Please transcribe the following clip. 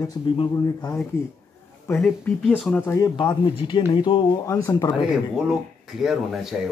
अध्यक्ष बिमल गुरुंग ने कहा है कि पहले पीपीएस होना चाहिए, बाद में जीटीए, नहीं तो वो अनशन पर बैठेंगे। वो लोग क्लियर होना चाहिए।